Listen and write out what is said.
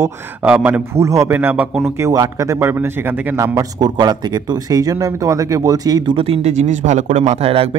মানে ভুল হবে না বা কোনো কেউ আটকাতে পারবে না সেখান থেকে নাম্বার স্কোর করার থেকে। তো সেই জন্য আমি তোমাদেরকে বলছি এই দুটো তিনটে জিনিস ভালো করে মাথায় রাখবে।